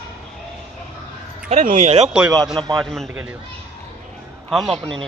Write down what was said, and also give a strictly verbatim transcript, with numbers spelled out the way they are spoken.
अरे नहीं आ जाओ, कोई बात ना, पाँच मिनट के लिए हम अपनी नहीं।